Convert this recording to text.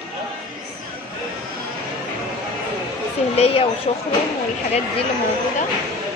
سهلية وشخرم والحاجات دي اللي موجودة.